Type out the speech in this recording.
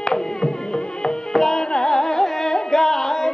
(no speech)